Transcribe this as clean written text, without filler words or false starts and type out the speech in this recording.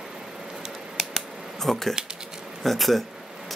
Okay, that's it.